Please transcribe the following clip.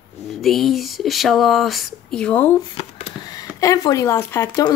These Shellos evolve. And for the last pack, don't